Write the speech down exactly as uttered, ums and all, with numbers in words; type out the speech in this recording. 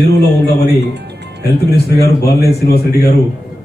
చేరువలో ఉందామని health minister గారు బాలినేని శ్రీనివాసరెడ్డి గారు.